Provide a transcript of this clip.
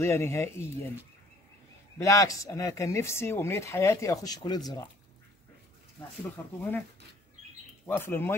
نهائيا. بالعكس، أنا كان نفسي وامنيه حياتي أخش كليه زراعة. أنا هسيب الخرطوم هنا واقفل المية.